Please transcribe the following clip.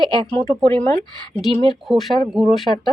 এক মুঠো পরিমাণ ডিমের খোসার গুঁড়ো সারটা।